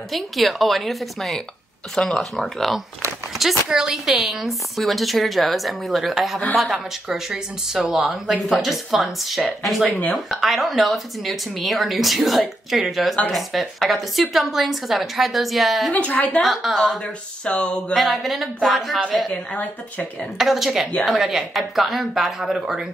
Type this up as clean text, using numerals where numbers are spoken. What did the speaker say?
Thank you. Oh, I need to fix my sunglass mark though. Just girly things. We went to Trader Joe's and we literally, I haven't bought that much groceries in so long. Like just fun shit. Anything new? I don't know if it's new to me or new to like Trader Joe's. Okay. I got the soup dumplings because I haven't tried those yet. You haven't tried them? Uh-uh. Oh, they're so good. And I've been in a bad habit. Chicken. I like the chicken. I got the chicken. Yeah. Oh my god, yeah. I've gotten in a bad habit of ordering